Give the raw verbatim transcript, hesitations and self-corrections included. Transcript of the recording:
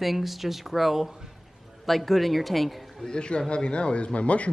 Things just grow like good in your tank. The issue I'm having now is my mushroom.